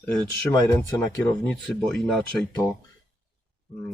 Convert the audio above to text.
Trzymaj ręce na kierownicy, bo inaczej to.